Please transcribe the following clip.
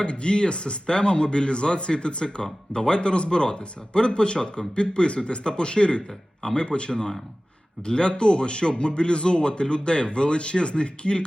Як діє система мобілізації ТЦК? Давайте розбиратися. Перед початком підписуйтесь та поширюйте, а ми починаємо. Для того, щоб мобілізовувати людей в величезних кількостях,